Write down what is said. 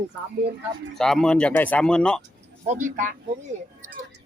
30,000 ครับ 30,000 อยากได้ 30,000 เนาะ บ่มีกะ บ่มี